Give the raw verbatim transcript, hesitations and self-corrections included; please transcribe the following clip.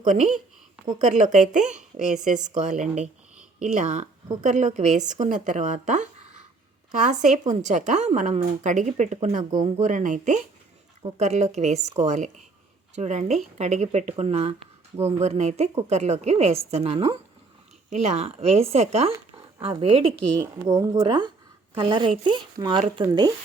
కొని కుక్కర్లోకి అయితే వేసేసుకోవాలండి. ఇలా కుక్కర్లోకి వేసుకున్న తర్వాత కాసేపు ఉంచాక మనము కడిగి పెట్టుకున్న గోంగూరనైతే కుక్కర్లోకి వేసుకోవాలి. చూడండి, కడిగి పెట్టుకున్న గోంగూరనైతే కుక్కర్లోకి వేస్తున్నాను. ఇలా వేసాక ఆ వేడికి గోంగూర కలర్ అయితే మారుతుంది.